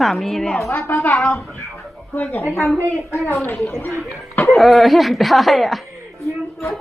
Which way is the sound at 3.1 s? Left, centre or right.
Left.